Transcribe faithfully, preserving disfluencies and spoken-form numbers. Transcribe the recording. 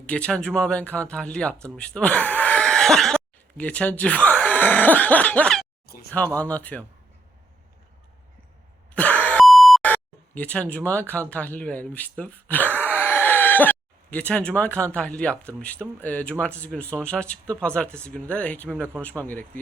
Geçen cuma ben kan tahlili yaptırmıştım. Geçen cuma... Tamam, anlatıyorum. Geçen cuma kan tahlili vermiştim. Geçen cuma kan tahlili yaptırmıştım. Ee, cumartesi günü sonuçlar çıktı. Pazartesi günü de hekimimle konuşmam gerekti.